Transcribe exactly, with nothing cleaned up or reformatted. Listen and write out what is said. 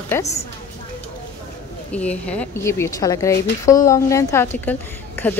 This, ये है, ये भी अच्छा लग रहा है, ये भी full long length article.